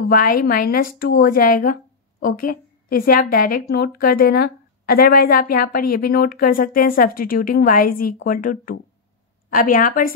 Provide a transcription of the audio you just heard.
y minus 2 हो जाएगा। Okay, तो इसे आप डायरेक्ट नोट कर देना, अदरवाइज आप यहाँ पर ये भी नोट कर सकते हैं substituting y is equal to 2। अब यहाँ पर।